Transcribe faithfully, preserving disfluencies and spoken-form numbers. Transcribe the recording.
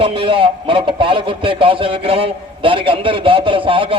మీద మరొక పాలకుర్తే కాంస్య విగ్రహం, దానికి అందరి దాతల సహకారం.